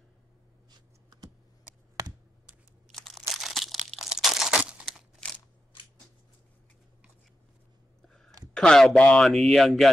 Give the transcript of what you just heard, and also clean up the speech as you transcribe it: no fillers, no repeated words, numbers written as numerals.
Kyle Bond, Young Gun.